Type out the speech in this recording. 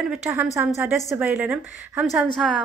ብቻ 50-50 ደስ ባይለንም 50-50።